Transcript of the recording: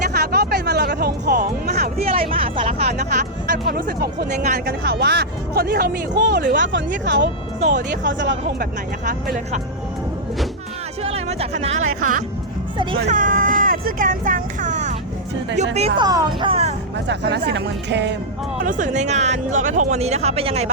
นะคะก็เป็นวันลอยกระทงของมหาวิทยาลัยมหาสารคามนะคะอ่านความรู้สึกของคนในงานกันค่ะว่า คนที่เขามีคู่หรือว่าคนที่เขาโสดที่เขาจะลอยกระทงแบบไหนนะคะ ไปเลยค่ะ ค่ะชื่ออะไรมาจากคณะอะไรคะ สวัสดีค่ะ ชื่อการจังค่ะ อยู่ปี2ค่ะ มาจากคณะสีน้ำเงินเข้ม รู้สึกในงานลอยกระทงวันนี้นะคะ เป็นยังไง